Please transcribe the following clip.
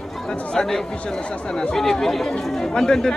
Tan sisana official sa sana. Pwede, pwede. Mandandan.